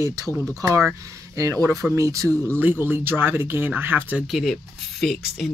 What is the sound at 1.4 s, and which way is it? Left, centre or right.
Speech, right.